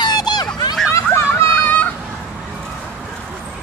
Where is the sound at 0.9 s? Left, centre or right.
Left.